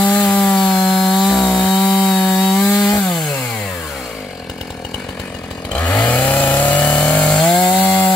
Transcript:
(no speech)